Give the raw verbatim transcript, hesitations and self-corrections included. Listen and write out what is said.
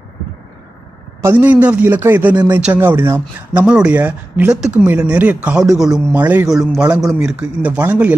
பதினைந்தாவது இலக்கா எதை நிர்ணயிச்சாங்க அப்படின்னா, நம்மளுடைய நிலத்துக்கு மேலே நிறைய காடுகளும் மலைகளும் வளங்களும் இருக்குது. இந்த வளங்கள்.